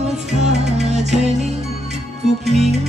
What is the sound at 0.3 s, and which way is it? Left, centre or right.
Music, right.